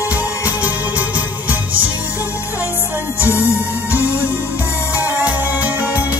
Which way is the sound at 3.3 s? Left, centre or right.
Left.